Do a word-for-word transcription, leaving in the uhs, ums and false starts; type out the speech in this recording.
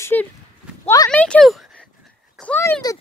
Should want me to climb the